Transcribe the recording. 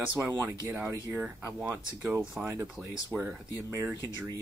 That's why I want to get out of here. I want to go find a place where the American dream.